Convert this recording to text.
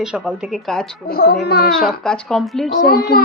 সকাল থেকে কাজ করে করে মানে সব কাজ কমপ্লিট।